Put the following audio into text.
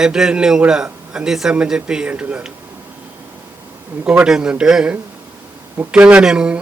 లైబ్రరీని కూడా అందిస్తామని చెప్పి అంటున్నారు. ఇంకొకటి ఏంటంటే ముఖ్యంగా నేను